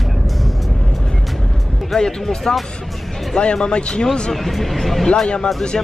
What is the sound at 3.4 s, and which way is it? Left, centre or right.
Speech, left.